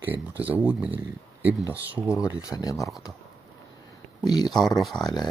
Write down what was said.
كان متزوج من الابنة الصغرى للفنانة رغدة، واتعرف على.